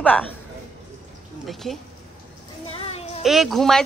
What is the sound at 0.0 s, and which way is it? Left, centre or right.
Speech, centre.